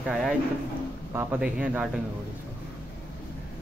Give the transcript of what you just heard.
आया, पापा देखेंगे डांटेंगे थोड़ी।